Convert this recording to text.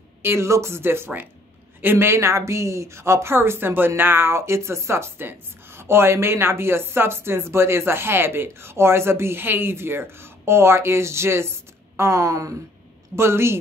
It looks different. It may not be a person, but now it's a substance. Or it may not be a substance, but it's a habit, or it's a behavior, or it's just belief.